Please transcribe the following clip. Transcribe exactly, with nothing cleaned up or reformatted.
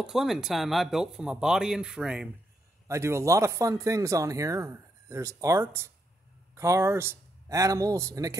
Clementine I built from a body and frame. I do a lot of fun things on here. There's art, cars, animals, and